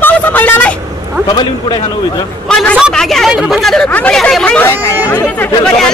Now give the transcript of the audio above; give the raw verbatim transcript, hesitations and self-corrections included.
पाउँछ महिलालाई? तपाईँले पनि कुटाइ खानु भित्र? मैले।